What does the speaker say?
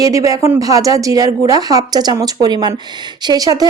দিয়ে দিব এখন ভাজা জিরার গুঁড়া হাফ চা চামচ পরিমাণ। সেই সাথে